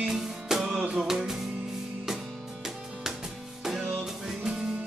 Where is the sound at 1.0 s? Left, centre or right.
Centre.